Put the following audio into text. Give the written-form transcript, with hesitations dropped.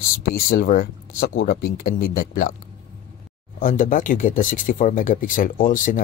Space Silver, Sakura Pink, and Midnight Black. On the back, you get the 64 megapixel all-cine.